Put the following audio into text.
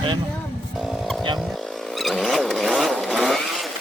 Ayan mo. Yum.